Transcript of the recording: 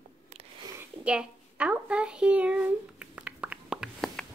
Get out of here.